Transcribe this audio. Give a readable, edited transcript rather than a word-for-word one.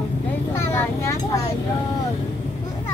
Sukanya sayur.